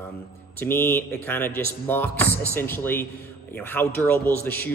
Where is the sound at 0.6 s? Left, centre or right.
Centre.